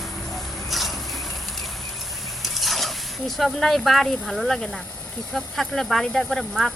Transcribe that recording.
কৃষক নাই বাড়ি ভালো লাগে না, কৃষক থাকলে বাড়িটা করে মাপ।